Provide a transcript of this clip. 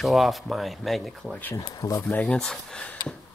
Show off my magnet collection. I love magnets.